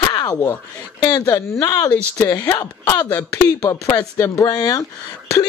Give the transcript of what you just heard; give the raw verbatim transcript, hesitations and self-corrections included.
Power and the knowledge to help other people, Preston Brown. Please.